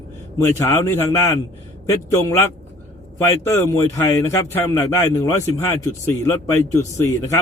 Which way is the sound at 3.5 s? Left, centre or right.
Centre.